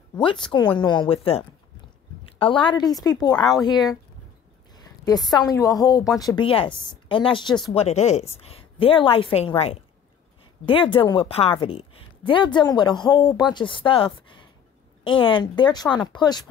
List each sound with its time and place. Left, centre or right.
0.7 s speech: centre
4.7 s a sound: centre
5.3 s speech: centre